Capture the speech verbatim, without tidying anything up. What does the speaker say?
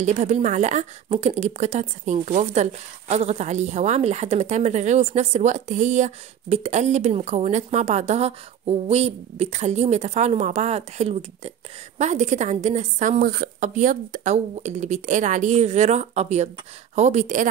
اقلبها بالمعلقه، ممكن أجيب قطعه سفنج وأفضل اضغط عليها واعمل لحد ما تعمل رغاوي، وفي نفس الوقت هي بتقلب المكونات مع بعضها وبتخليهم يتفاعلوا مع بعض حلو جدا. بعد كده عندنا صمغ أبيض أو اللي بيتقال عليه غرة أبيض، هو بيتقال.